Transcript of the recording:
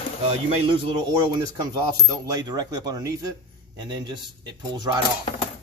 You may lose a little oil when this comes off, so don't lay directly up underneath it, and then just it pulls right off.